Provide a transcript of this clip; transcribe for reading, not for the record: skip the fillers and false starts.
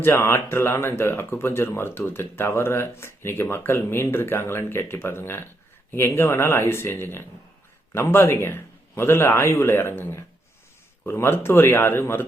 ஆற்றலான இந்த அக்குபஞ்சர் மருத்துவத்தை தவிர இன்றைக்கி மக்கள் மீண்டிருக்காங்களான்னு கேட்டு பாருங்க. நீங்கள் எங்கே வேணாலும் ஆய்வு செஞ்சுங்க, நம்பாதீங்க. முதல்ல ஆய்வில் இறங்குங்க. ஒரு மருத்துவர் யார்?